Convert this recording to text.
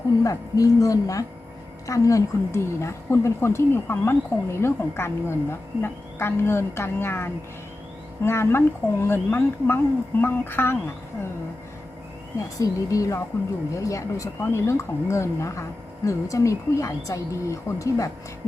คุณแบบมีเงินนะ การเงินคุณดีนะ คุณเป็นคนที่มีความมั่นคงในเรื่องของการเงินเนาะการเงินการงาน งานมั่นคงเงินมั่งคั่งอ่ะเออ เนี่ยสิ่งดีๆรอคุณอยู่เยอะแยะ โดยเฉพาะในเรื่องของเงินนะคะ หรือจะมีผู้ใหญ่ใจดีคนที่แบบ